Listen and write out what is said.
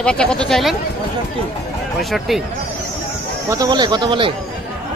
বাচ্চা কত চাইলেন? 65। কত বলে? কত বলে?